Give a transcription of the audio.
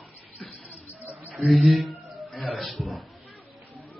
Créer un restaurant.